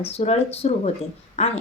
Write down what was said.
सुरळीत सुरू होते आणि.